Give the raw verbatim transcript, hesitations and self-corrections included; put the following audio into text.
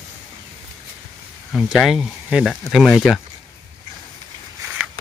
Ăn trái thấy đã, thấy mê chưa?